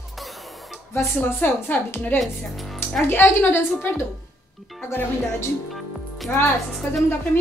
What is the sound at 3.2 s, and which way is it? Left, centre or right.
Speech, left.